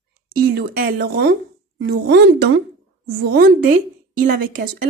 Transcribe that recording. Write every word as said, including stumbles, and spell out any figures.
Il ou elle rend, nous rendons, vous rendez, ils avec S, elle.